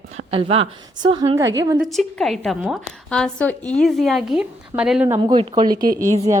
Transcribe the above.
ಅಲ್ವಾ? ಸೊ ಹಾಗಾಗಿ ಒಂದು ಚಿಕ್ಕ ಐಟಮ್ಮು, ಸೊ ಈಸಿಯಾಗಿ ಮನೇಲೂ ನಮಗೂ ಇಟ್ಕೊಳ್ಳಿಕ್ಕೆ ಈಸಿ.